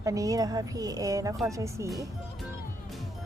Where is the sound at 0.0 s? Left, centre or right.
Centre.